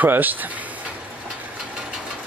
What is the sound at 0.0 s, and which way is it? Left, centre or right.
Speech, right.